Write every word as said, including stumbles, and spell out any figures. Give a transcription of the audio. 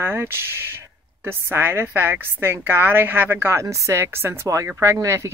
Much the side effects. Thank God I haven't gotten sick since while you're pregnant. If you